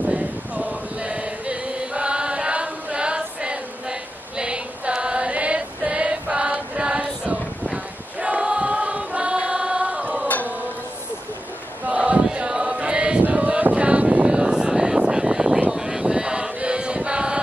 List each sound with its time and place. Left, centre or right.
0.0 s male singing: right
11.8 s chant: right
13.2 s a sound: right